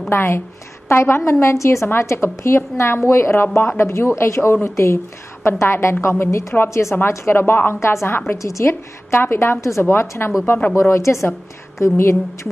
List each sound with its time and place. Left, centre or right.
0.1 s a woman's voice: left
6.7 s a woman's voice: left
7.3 s a woman's voice: left
7.8 s a woman's voice: left
9.6 s a woman's voice: left
9.8 s a woman's voice: left
10.9 s a woman's voice: left